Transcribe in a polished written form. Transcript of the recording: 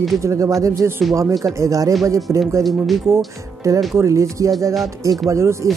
YouTube channel के माध्यम से सुबह में कल 11 बजे प्रेम कैदी मूवी को ट्रेलर को रिलीज किया जाएगा। तो एक बार जरूर इस